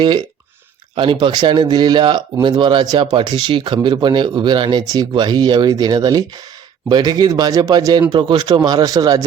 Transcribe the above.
आणि पक्षाने दिलेल्या उमेदवाराच्या पाठीशी खंबीरपणे उभे राहण्याची ग्वाही यावेळी देण्यात आली. बैठकीत भाजपा जैन प्रकोष्ठ महाराष्ट्र राज्य.